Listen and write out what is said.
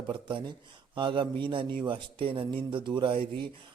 ಬರ್ತಾನೆ. ಆಗ ಮೀನಾ, ನೀವು ಅಷ್ಟೇ ನನ್ನಿಂದ ದೂರ ಇರಿ.